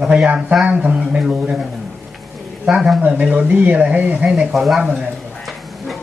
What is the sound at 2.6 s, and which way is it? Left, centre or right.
Speech, centre.